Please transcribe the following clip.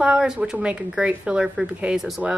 Flowers, which will make a great filler for bouquets as well.